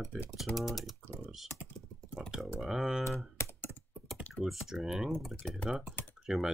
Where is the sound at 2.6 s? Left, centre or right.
Centre.